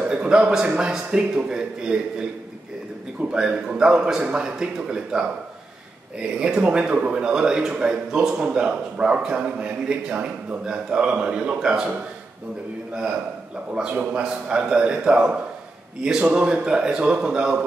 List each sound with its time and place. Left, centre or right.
0.1 s a man's voice: centre
6.4 s a man's voice: centre
13.9 s a man's voice: centre